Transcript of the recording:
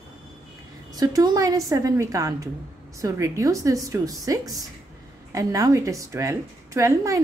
So 2 minus 7 we can't do. So reduce this to 6 and now it is 12. 12 minus